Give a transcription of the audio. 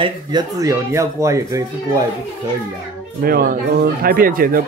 比较自由，你要刮也可以，不刮也不可以啊。没有啊，我们拍片前就。